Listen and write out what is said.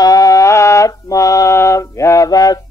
आत्मा।